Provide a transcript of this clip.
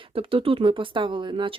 Тобто тут ми поставили наче.